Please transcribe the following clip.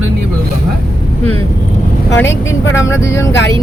নিয়ে বেরোলাম। হ্যাঁ, অনেক দিন পর আমরা দুজন গাড়ি।